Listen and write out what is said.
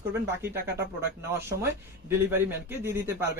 করবেন, বাকি টাকাটা প্রোডাক্ট নেওয়ার সময় ডেলিভারি ম্যানকে দিয়ে দিতে পারবেন।